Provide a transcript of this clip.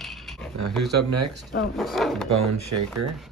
Now who's up next? Bones. Boneshaker.